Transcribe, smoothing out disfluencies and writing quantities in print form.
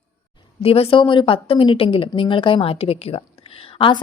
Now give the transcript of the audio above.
ദിവസവും ഒരു 10 മിനിറ്റെങ്കിലും നിങ്ങൾക്കായി മാറ്റിവെക്കുക. ആ.